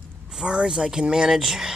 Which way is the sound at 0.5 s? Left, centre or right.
Centre.